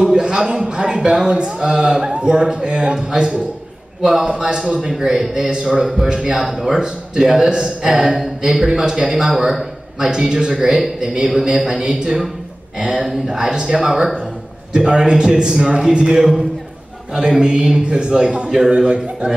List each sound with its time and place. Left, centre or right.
0.1 s a sound: right
0.7 s a man's voice: centre
6.3 s a sound: centre
6.8 s a man's voice: centre
8.0 s a sound: centre
8.6 s a man's voice: centre
10.1 s a man's voice: centre
16.2 s a man's voice: centre
17.1 s a man's voice: centre